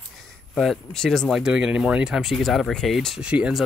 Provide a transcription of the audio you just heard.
But she doesn't like doing it anymore. Anytime she gets out of her cage, she ends up